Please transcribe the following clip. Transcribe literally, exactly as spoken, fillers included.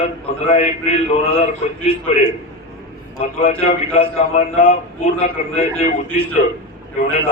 पंधरा एप्रिल दोन हजार पंचवीस पर्यंत महत्वाच्या विकास कामांना पूर्ण करण्याचे उद्दिष्ट ठेवण्यात.